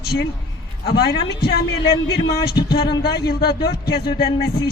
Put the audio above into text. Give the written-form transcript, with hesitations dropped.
İçin bayram ikramiyelerinin bir maaş tutarında yılda 4 kez ödenmesi.